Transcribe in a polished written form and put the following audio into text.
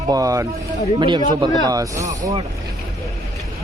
પણ medium super કપાસ.